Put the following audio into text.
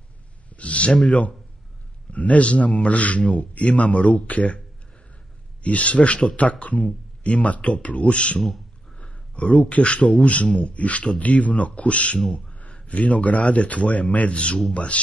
Zemljo, ne znam mržnju, imam ruke i sve što taknu ima toplu usnu, ruke što uzmu i što divno kusnu, vinograde tvoje med zuba.